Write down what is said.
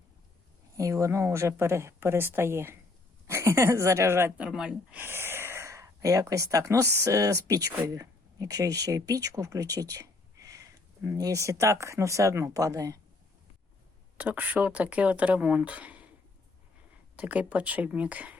І воно вже перестає заряджати нормально. Якось так. Ну, з пічкою. Якщо ще й пічку включити. Якщо так, ну, все одно падає. Так що такий от ремонт. Такий подшипник.